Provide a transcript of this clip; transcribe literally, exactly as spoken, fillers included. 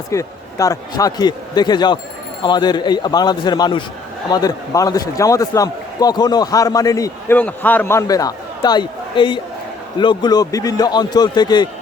আজকে তার সাক্ষী দেখে যাও আমাদের এই বাংলাদেশের মানুষ। আমাদের বাংলাদেশের জামাত ইসলাম কখনো হার মানেনি এবং হার মানবে না। তাই এই লোকগুলো বিভিন্ন অঞ্চল থেকে।